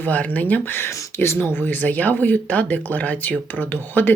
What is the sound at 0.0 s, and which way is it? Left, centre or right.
Speech, left.